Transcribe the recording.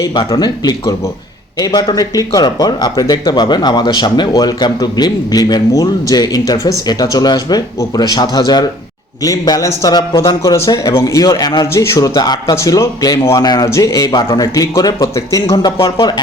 এই বাটনে ক্লিক করব। এই বাটনে ক্লিক করার পর আপনি দেখতে পাবেন আমাদের সামনে welcome to Gleam, গ্লিমের মূল যে ইন্টারফেস এটা চলে আসবে। উপরে 7000 গ্লিম ব্যালেন্স তারা প্রদান করেছে এবং your energy শুরুতে 8টা ছিল, claim one energy এই বাটনে ক্লিক করে প্রত্যেক 3 ঘন্টা পর পর।